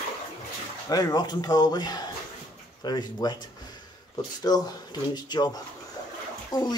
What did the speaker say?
Very rotten Poldy, very wet, but still doing its job. Oh.